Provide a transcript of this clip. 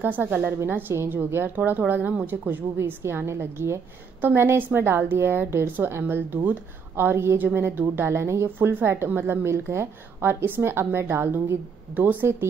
हल्का सा कलर भी ना चेंज हो गया और थोड़ा थोड़ा ना मुझे खुशबू भी इसकी आने लगी है। तो मैंने इसमें डाल दिया है 150 ml दूध और ये जो मैंने दूध डाला है ना ये फुल फैट मतलब मिल्क है। और इसमें अब मैं डाल दूंगी 2 से 3।